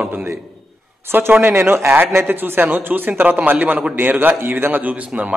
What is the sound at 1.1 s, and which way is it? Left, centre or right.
Speech, right.